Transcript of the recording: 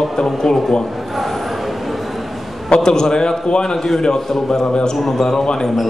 Ottelun kulkua. Ottelusarja jatkuu ainakin yhden ottelun verran vielä sunnuntai Rovaniemellä.